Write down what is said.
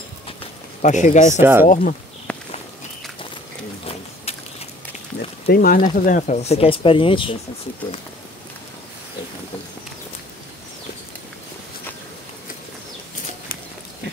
Para chegar a essa forma. Tem mais, né, José Rafael? Você que é experiente. 150.